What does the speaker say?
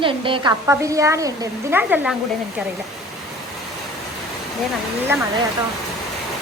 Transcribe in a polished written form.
ഉണ്ട്, കപ്പ ബിരിയാണി ഉണ്ട്. എന്തിനാ ഇതെല്ലാം കൂടെ എനിക്കറിയില്ല. ഇതേ നല്ല മഴ കേട്ടോ.